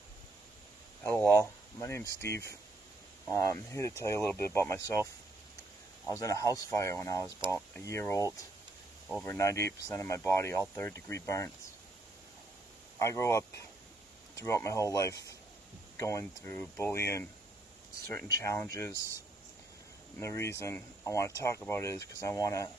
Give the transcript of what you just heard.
Hello all, my name's Steve. I'm here to tell you a little bit about myself. I was in a house fire when I was about a year old. Over 98% of my body, all third degree burns. I grew up throughout my whole life going through bullying, certain challenges. And the reason I want to talk about it is because I want to